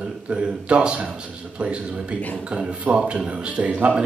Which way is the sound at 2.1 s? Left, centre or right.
Left.